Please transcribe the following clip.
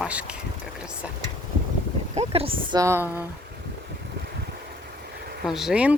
Яка краса. Яка краса. Ожинка.